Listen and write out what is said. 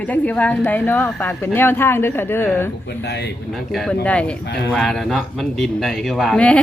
จังสิว่าจั่งใดเนาะฝากเป็นแนวทางเด้อค่ะเด้อ ผู้เพิ่นได้ มันก็ ผู้เพิ่นได้ จังว่าแล้วเนาะมันดิ้นได้คือว่า แม่